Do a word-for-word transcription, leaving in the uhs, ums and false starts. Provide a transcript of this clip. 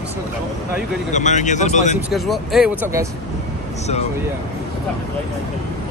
No, you good, you good. Got Myron Gaines in the building. My sleep schedule. Hey, what's up, guys? So, so yeah.